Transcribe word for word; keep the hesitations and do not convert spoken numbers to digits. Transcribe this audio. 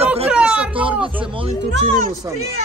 Pretresa torbice, molim te, učini mu samo.